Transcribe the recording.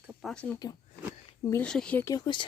Пасинків, більших якихось.